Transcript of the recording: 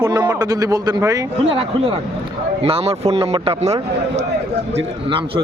Phone নাম্বারটা যদি বলতেন ভাই। খুলে রাখ, খুলে রাখ। নাম আর ফোন নাম্বারটা আপনার। নাম।